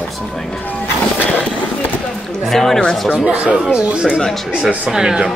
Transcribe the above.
Something. So we're in a restaurant. That's what it says. Pretty much. It says something in German.